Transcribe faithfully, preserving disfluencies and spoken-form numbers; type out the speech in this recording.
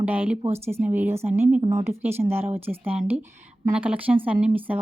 Daily post చేసిన videos అన్నీ మీకు నోటిఫికేషన్ ద్వారా వచ్చేస్తాయండి. మన కలెక్షన్స్ అన్నీ మిస్ అవ్వ.